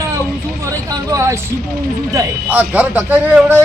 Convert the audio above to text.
ઊંચું મારે કાં તો આ શીપું ઊંચું થાય. આ ઘર ઢકાઈ રહ્યું એવડે.